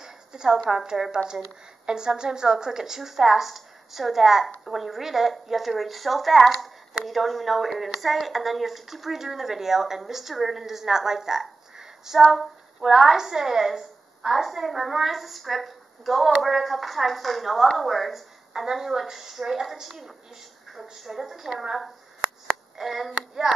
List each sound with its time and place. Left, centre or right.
0.0 s a sound: centre
0.7 s a woman's voice: centre
22.8 s a woman's voice: centre